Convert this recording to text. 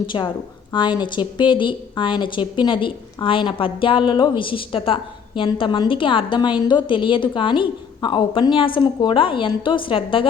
ఆయన చెప్పేది, ఆయన చెప్పినది, ఆయన పద్యాలలో విశిష్టత ఎంతమందికి అర్థమైందో తెలియదు కానీ ఆ ఉపన్యాసము కూడా ఎంతో శ్రద్ధగా.